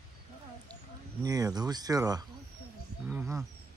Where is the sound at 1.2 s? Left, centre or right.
Centre.